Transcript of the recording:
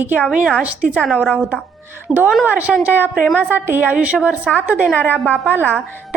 की अविनाश तिचा नवरा होता. 2 वर्षांच्या या प्रेमासाठी आयुष्यभर साथ देणाऱ्या बापाला.